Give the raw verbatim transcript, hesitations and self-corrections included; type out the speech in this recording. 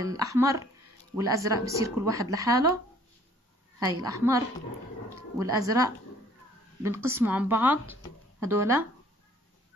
الأحمر والأزرق بصير كل واحد لحاله. هاي الأحمر والأزرق بنقسموا عن بعض هدولا.